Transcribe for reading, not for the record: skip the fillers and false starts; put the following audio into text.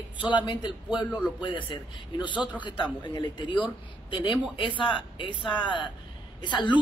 Solamente el pueblo lo puede hacer. Y nosotros que estamos en el exterior tenemos esa lucha.